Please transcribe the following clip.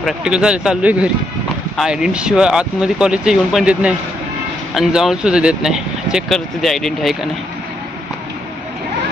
Practical झाले, चाललो आहे घरी. आयडेंटिटीशिवाय आतमध्ये कॉलेजचं येऊन पण देत नाही आणि जाऊन सुद्धा देत नाही. चेक करते ते आयडेंटिटी आहे का नाही.